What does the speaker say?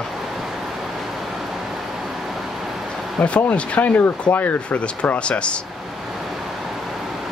My phone is kind of required for this process.